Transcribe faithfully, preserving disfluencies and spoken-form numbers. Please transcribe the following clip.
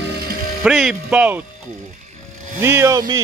Pri Bavtku. Nijo mi.